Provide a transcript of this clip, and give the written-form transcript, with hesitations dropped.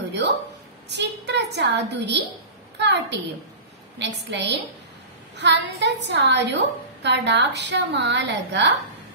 ഒരു ചിത്രചാതുരി കാട്ടിയും. Next line, ഹന്തചാരു കടാക്ഷമാലക.